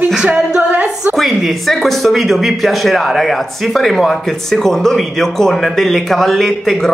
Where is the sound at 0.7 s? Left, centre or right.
Right.